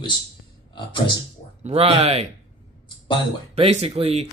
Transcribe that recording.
Was present for. Right. Yeah. By the way. Basically,